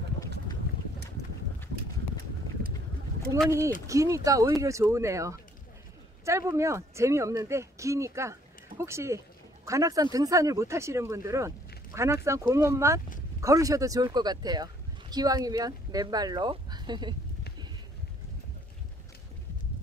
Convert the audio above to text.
공원이 기니까 오히려 좋으네요. 짧으면 재미없는데 기니까 혹시 관악산 등산을 못 하시는 분들은 관악산 공원만 걸으셔도 좋을 것 같아요. 기왕이면 맨발로.